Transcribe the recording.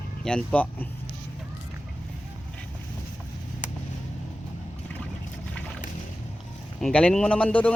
Yan po. Ang galing mo naman, Dudong.